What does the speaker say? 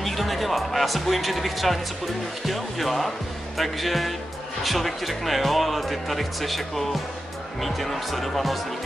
Nikdo nedělá. A já se bojím, že kdybych třeba něco podobného chtěl udělat, takže člověk ti řekne, jo, ale ty tady chceš jako mít jenom sledovanost, nikdy.